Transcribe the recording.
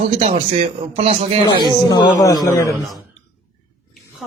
কিতা করছে? প্লাস লাগাই গেছে। ও, প্লাস লাগাই।